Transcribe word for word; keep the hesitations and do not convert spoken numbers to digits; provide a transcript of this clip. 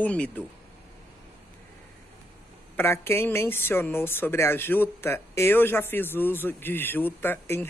Úmido. Para quem mencionou sobre a juta, eu já fiz uso de juta em